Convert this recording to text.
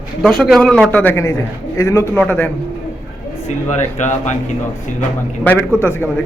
দর্শক, এ হলো নটটা দেখেন, এই যে নতুন নটটা দেখেন। সিলভার একটা পাঙ্কি নর, সিলভার পাঙ্কি। ভাইব্রেট করতেছে কেমন?